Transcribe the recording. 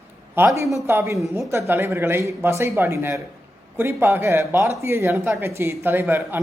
அதிமுகவின் மூத்த தலைவர்களை வசைபாடினர். குறிப்பாக பாரதிய ஜனதா கட்சி தலைவர்.